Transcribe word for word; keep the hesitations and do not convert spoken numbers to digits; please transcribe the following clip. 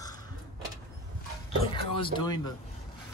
My girl is doing the.